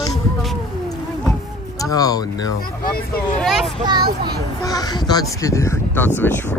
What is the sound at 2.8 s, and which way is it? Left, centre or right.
Speech, left.